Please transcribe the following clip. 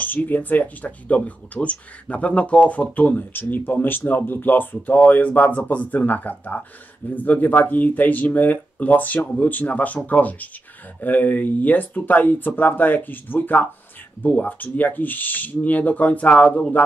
Więcej jakichś takich dobrych uczuć. Na pewno koło fortuny, czyli pomyślny obrót losu, to jest bardzo pozytywna karta. Więc drogie wagi, tej zimy los się obróci na waszą korzyść. Jest tutaj co prawda jakiś dwójka buław, czyli jakiś nie do końca udany.